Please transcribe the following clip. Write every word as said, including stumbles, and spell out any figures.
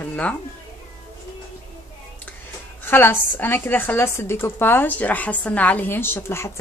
هلا خلاص أنا كذا خلصت الديكوباج، راح استنى عليه ينشف لحتى.